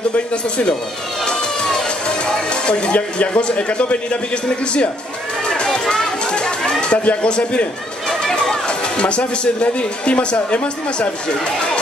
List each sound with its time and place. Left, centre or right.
1.2 s music: centre
5.5 s a sound: centre
8.1 s music: centre
9.4 s speech: left